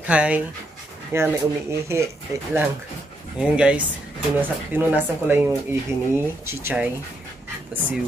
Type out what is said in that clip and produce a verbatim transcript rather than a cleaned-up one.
Hi. Yan, may umiihi. Wait lang. Ayan guys, pinunasan, pinunasan ko lang yung ihi ni Chichay. Tapos yung